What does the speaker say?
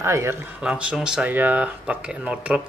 Air, langsung saya pakai no drop.